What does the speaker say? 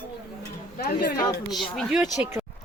Ben de öyle. Video çekiyorum.